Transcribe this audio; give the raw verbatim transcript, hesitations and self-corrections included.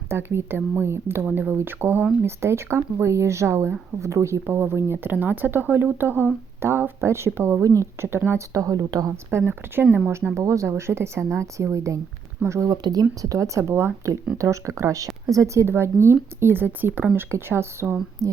Та квіти ми до невеличкого містечка виїжджали в другій половині тринадцятого лютого та в першій половині чотирнадцятого лютого. З певних причин не можна було залишитися на цілий день. Можливо б тоді ситуація була трошки краща. За ці два дні і за ці проміжки часу,